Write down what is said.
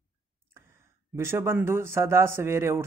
विश्वबंधु सदा सवेरे।